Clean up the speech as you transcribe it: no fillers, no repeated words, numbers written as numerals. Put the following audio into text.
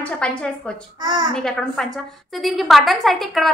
పంచ వేసుకోవచ్చు. నీకు ఎక్కడ ఉంది పంచ? సో దీనికి బటన్స్ అయితే ఇక్కడ.